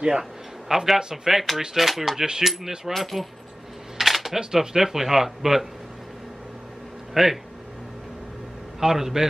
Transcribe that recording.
Yeah. I've got some factory stuff we were just shooting this rifle. That stuff's definitely hot, but hey, hotter the better.